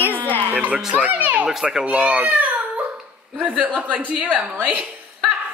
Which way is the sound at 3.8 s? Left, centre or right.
Right.